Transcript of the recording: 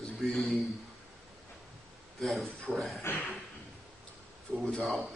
As being that of prayer. For without